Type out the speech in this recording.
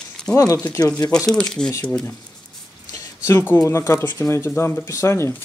Ну ладно, вот такие вот две посылочки у меня сегодня. Ссылку на катушки на эти дам в описании.